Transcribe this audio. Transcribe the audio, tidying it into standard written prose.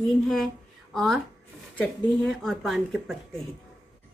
है और चटनी है और पान के पत्ते हैं।